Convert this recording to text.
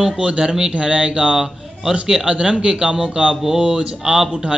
को धर्मी ठहराएगा और उसके अधर्म के कामों का बोझ आप उठा।